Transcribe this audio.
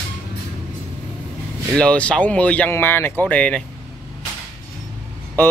L60 Yanmar này có đề này.